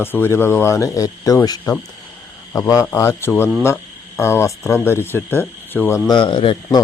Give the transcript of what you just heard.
സൂര്യഭഗവാന് ഏറ്റവും ഇഷ്ടം. അപ്പോൾ ആ ചുവന്ന ആ വസ്ത്രം ധരിച്ചിട്ട് ചുവന്ന രത്നോ.